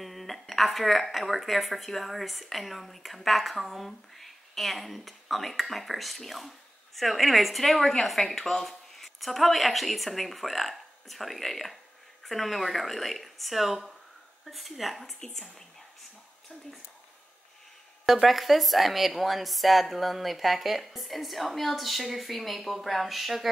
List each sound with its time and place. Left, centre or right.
0.0 s speech: centre
18.0 s speech: centre